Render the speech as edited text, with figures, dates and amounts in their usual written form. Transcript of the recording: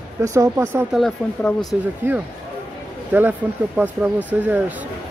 Pessoal, vou passar o telefone para vocês aqui, ó. O telefone que eu passo para vocês é